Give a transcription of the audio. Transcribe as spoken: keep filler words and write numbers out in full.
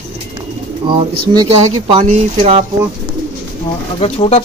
और इसमें क्या है कि पानी फिर आप अगर छोटा।